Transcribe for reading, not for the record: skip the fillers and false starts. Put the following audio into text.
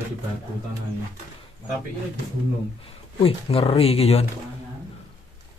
Jadi batu tanahnya. Tapi ini di gunung. Wih, ngeri iki, Yon.